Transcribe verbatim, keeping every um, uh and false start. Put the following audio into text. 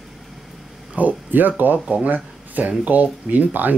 好，而家講一講咧，成個面板。